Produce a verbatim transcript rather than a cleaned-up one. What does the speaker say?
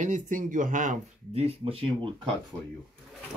Anything you have, this machine will cut for you.